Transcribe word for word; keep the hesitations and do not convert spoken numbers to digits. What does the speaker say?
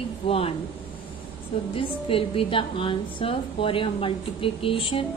one. So this will be the answer for your multiplication.